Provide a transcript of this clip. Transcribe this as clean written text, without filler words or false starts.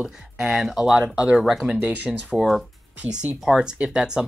and a lot of other recommendations for PC parts if that's something.